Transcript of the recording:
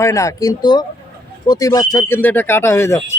হয় না, কিন্তু প্রতি বছর কিন্তু এটা কাটা হয়ে যাচ্ছে।